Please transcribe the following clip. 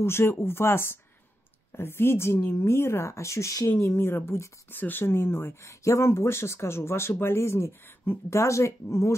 Уже у вас видение мира, ощущение мира будет совершенно иное. Я вам больше скажу, ваши болезни даже,